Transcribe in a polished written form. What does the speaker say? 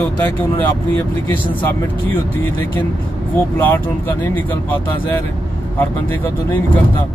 होता है कि उन्होंने अपनी एप्लीकेशन सबमिट की होती है, लेकिन वो प्लाट उनका नहीं निकल पाता। ज़ाहिर है हर बंदे का तो नहीं निकलता।